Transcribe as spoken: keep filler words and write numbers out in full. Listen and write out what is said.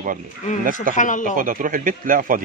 برضه. الناس مم، سبحان الله. تاخد تاخدها تروح البيت تلاقيها فاضية.